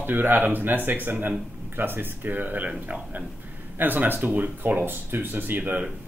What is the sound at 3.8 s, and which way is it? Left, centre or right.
Speech, right.